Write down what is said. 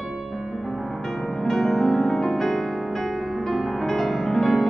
(no speech)